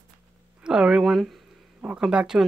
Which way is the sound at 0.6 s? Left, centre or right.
Centre.